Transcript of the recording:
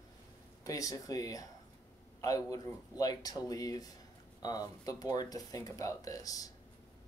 Basically, I would like to leave the board to think about this.